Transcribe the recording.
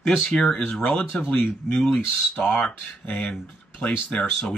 This here is relatively newly stocked and placed there, so we